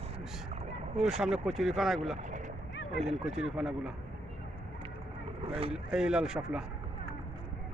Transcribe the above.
ওই সামনে কচুরি পানাগুলো, ওই দিন কচুরি পানাগুলো, এই লাল শাপলা।